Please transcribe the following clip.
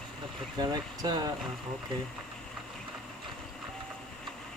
Character, okay.